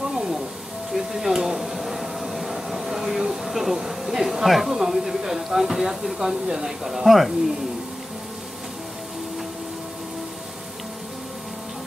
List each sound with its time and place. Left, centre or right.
0.1 s music: centre
0.9 s hair dryer: centre
3.4 s a sound: centre